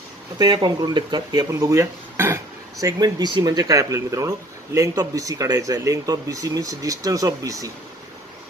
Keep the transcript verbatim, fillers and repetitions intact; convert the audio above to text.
आता या कॉन्ग्रुएंट आहेत का हे आपण बघूया. Segment B C म्हणजे काय आपल्याला मित्रांनो? Length of B C काढायचं आहे. Length of B C means distance of B C.